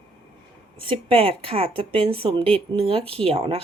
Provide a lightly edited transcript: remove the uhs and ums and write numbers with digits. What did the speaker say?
18ค่ะจะเป็นสมเด็จเนื้อเขียวนะคะ